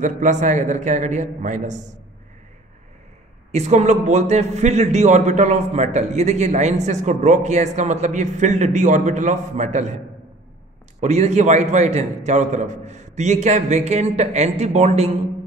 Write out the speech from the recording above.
इधर प्लस आएगा, इधर क्या आएगा डियर, माइनस। इसको हम लोग बोलते हैं filled d orbital of metal. ये देखिए लाइन से इसको ड्रॉ किया है, इसका मतलब ये filled d orbital of metal है। और ये देखिए वाइट वाइट है चारों तरफ, तो ये क्या है, vacant anti bonding.